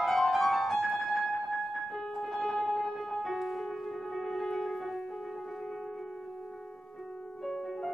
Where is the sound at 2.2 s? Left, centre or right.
Centre.